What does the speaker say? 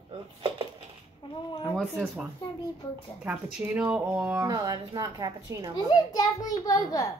Oops. And what's this one? It's gonna be burger. Cappuccino or? No, that is not cappuccino. This is definitely burger.